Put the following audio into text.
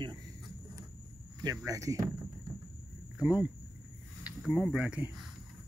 Yeah, Blackie. Come on. Come on, Blackie.